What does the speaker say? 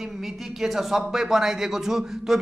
मिति के छ सबै बनाइदिएको छु। त्यो।